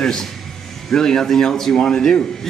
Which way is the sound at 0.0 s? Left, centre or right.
Centre.